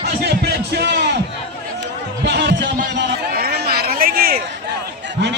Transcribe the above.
असे प्रेक्षक बाहेरच्या मैदानात. मारायला की. आणि.